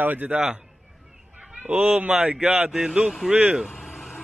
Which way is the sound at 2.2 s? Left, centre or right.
Right.